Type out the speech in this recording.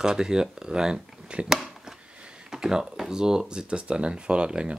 Gerade hier reinklicken. Genau, so sieht das dann in voller Länge